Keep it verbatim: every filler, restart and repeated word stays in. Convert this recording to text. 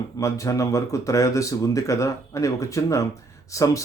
మధ్యాహ్నం వరకు త్రయోదశి ఉంది కదా అని ఒక చిన్న సంశ.